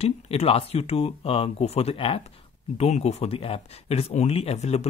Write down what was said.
It will ask you to go for the app. Don't go for the app. It is only available.